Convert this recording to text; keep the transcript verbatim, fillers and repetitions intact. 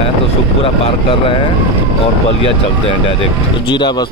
तो सुखपुरा पार कर रहे हैं और बलिया चलते हैं डायरेक्ट। तो जीरा बस।